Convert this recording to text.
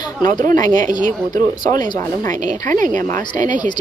နော်သူတို့နိုင်ငံအရေးကိုသူတို့စောလင်စွာလုပ်နိုင်တယ်ထိုင်းနိုင်ငံမှာ standard history။